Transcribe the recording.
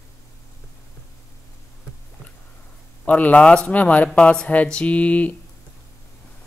और लास्ट में हमारे पास है जी।